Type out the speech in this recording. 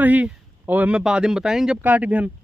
रही, और हमें बाद में बताएंगे जब काट भी।